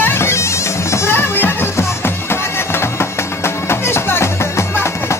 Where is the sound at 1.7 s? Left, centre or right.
Left.